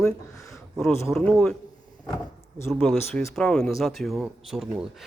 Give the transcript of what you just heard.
Розгорнули, зробили свої справи, назад його згорнули.